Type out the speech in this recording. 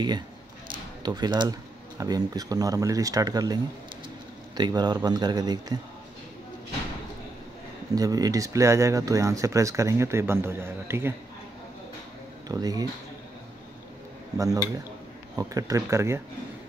ठीक है, तो फ़िलहाल अभी हम इसको नॉर्मली रिस्टार्ट कर लेंगे। तो एक बार और बंद करके देखते हैं। जब ये डिस्प्ले आ जाएगा तो यहाँ से प्रेस करेंगे तो ये बंद हो जाएगा। ठीक है, तो देखिए बंद हो गया, ओके, ट्रिप कर गया।